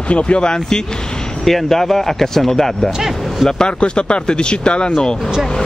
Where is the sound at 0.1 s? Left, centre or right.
Left.